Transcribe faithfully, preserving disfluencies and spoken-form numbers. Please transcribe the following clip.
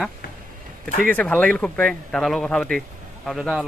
ঠিক আছে, ভাল লাগিল খুব পাই দাদাৰ লগত কথা পাতি। আৰু দাদা।